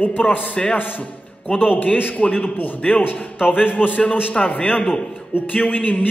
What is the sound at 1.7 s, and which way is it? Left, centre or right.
Speech, left.